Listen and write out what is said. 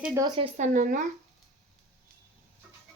దోశ వేస్తున్నాను.